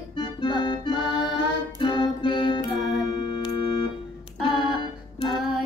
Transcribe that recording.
Ba, ba, tobetan. A.